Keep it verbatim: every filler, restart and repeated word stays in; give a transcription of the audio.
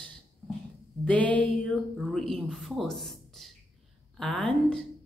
They reinforced and.